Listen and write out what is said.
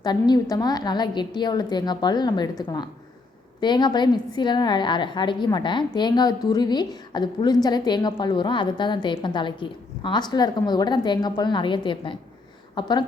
தண்ணி ஊற்றாம நல்லா கெட்டியாக உள்ள தேங்காய் பால் நம்ம எடுத்துக்கலாம். தேங்காய் பாலே மிக்சிலலாம் அரைக்க மாட்டேன். தேங்காவை துருவி அது புழிஞ்சாலே தேங்காய் பால் வரும். அதை தான் நான் தேய்ப்பேன் தலைக்கு. ஹாஸ்டலில் இருக்கும் போது கூட நான் தேங்காய் பால் நிறைய தேய்ப்பேன். அப்புறம்.